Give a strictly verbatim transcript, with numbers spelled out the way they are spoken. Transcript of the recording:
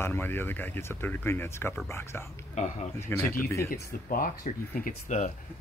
Bottom while the other guy gets up there to clean that scupper box out. Uh-huh. So do It's gonna have to be it. you think it's the box or do you think it's the